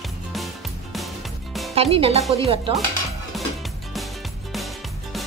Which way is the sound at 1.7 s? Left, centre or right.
Centre.